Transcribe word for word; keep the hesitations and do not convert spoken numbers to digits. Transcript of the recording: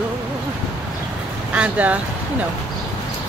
And, uh, you know,